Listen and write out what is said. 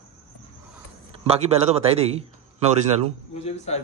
बाकी बेला तो बता ही देगी मैं ओरिजिनल हूँ। मुझे भी।